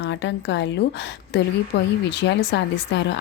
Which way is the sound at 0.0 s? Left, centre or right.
Left.